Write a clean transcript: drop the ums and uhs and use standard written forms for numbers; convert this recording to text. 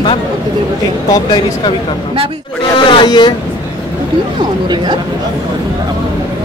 Ma'am एक pop diaries का भी करना। मैं भी बढ़िया। आइए। क्यों नहीं ऑन हो रहा यार?